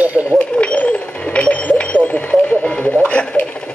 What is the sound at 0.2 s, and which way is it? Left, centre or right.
Speech, centre.